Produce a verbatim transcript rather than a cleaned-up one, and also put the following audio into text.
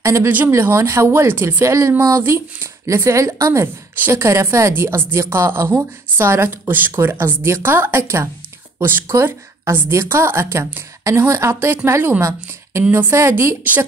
أنا بالجملة هون حولت الفعل الماضي لفعل أمر. شكر فادي أصدقائه صارت أشكر أصدقائك، أشكر أصدقائك. أنا هون أعطيت معلومة إنه فادي شكر.